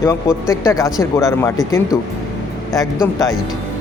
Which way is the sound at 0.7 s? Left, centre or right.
Centre.